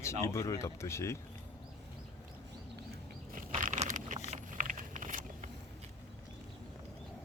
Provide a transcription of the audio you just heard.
이불을 덮듯이.